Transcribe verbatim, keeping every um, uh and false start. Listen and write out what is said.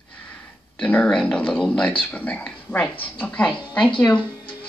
Dinner and a little night swimming. Right. Okay. Thank you.